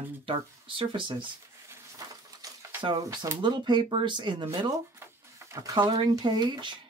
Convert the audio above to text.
Dark surfaces. So some little papers in the middle, a coloring page.